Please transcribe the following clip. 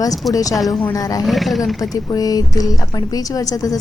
पुढे चालू होणार आहे. तर गणपतीपुळे येथील आपण बीचवरचा तसंच.